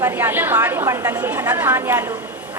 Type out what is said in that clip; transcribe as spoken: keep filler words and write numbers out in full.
ఐశ్వర్యాలు, పాడి పంటలు, ధనధాన్యాలు.